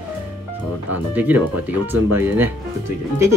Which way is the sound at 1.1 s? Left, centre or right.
Centre.